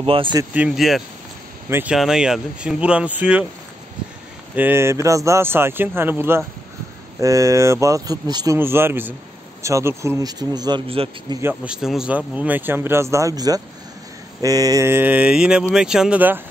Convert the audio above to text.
Bahsettiğim diğer mekana geldim. Şimdi buranın suyu biraz daha sakin. Hani burada balık tutmuşluğumuz var bizim. Çadır kurmuşluğumuz var. Güzel piknik yapmışlığımız var. Bu mekan biraz daha güzel. Yine bu mekanda da